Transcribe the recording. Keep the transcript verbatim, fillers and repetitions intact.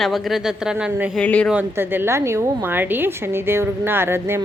ನವಗ್ರಹದ ಹತ್ರ ನಾನು ಹೇಳಿರೋ ಅಂಥದ್ದೆಲ್ಲ ನೀವು ಮಾಡಿ ಶನಿದೇವ್ರನ್ನ ಆರಾಧನೆ.